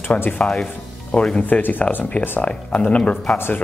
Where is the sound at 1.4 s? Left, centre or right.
Left.